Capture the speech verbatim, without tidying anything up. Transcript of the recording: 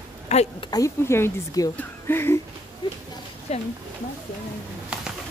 I are you hearing this girl?